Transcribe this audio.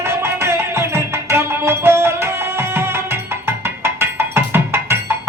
கம்பு போல.